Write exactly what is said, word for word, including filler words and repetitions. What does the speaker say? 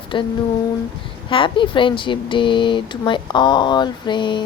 Afternoon. Happy Friendship Day to my all friends.